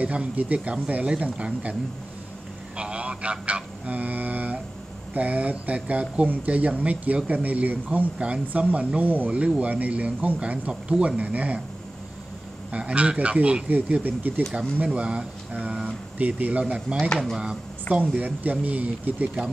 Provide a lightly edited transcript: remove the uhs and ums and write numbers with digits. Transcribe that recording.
ทำกิจกรรมไปอะไรต่างๆกัน อ๋อครับครับ แต่ก็คงจะยังไม่เกี่ยวกันในเรื่องของการสัมมโนหรือว่าในเรื่องของการทบทวนนะฮะ อันนี้ก็คือเป็นกิจกรรมเหมือนว่าที่เรานัดหมายกันว่า2 เดือนจะมีกิจกรรม